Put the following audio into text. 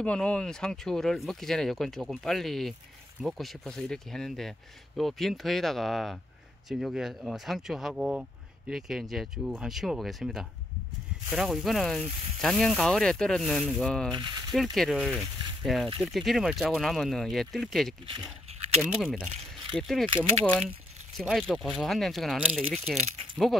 심어놓은 상추를 먹기 전에 여건 조금 빨리 먹고 싶어서 이렇게 했는데, 요 빈 터에다가 지금 여기 상추하고 이렇게 이제 쭉 한번 심어 보겠습니다. 그리고 이거는 작년 가을에 떨었는 들깨를, 들깨 기름을 짜고 남은 들깨 깻묵입니다. 이 들깨 깻묵은 지금 아직도 고소한 냄새가 나는데 이렇게 먹어.